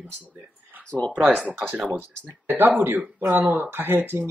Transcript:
ますので、その price の頭文字ですね。W、これは貨幣賃金。